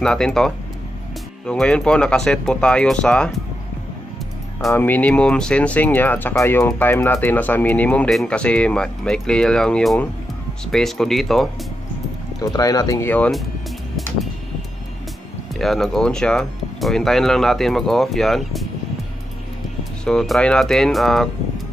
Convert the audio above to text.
Natin to. So ngayon po, nakaset po tayo sa minimum sensing niya at saka yung time natin nasa minimum din kasi may clear lang yung space ko dito. So try natin i-on. Yan, nag-on siya. So hintayin lang natin mag-off yan. So try natin.